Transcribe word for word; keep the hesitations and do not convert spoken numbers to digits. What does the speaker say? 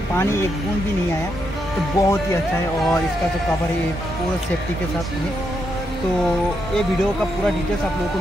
पानी एक बूंद भी नहीं आया, तो बहुत ही अच्छा है। और इसका जो कवर है ये पूरा सेफ्टी के साथ है। तो ये वीडियो का पूरा डिटेल्स आप लोगों को।